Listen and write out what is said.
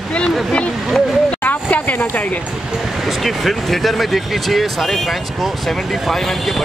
Film आप क्या कहना चाहेंगे? उसकी फिल्म थिएटर में देखनी चाहिए सारे फैंस को। 75 mm के।